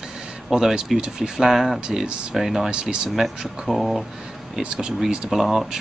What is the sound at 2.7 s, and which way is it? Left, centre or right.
Speech, centre.